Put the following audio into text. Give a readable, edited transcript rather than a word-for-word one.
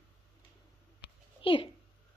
Here.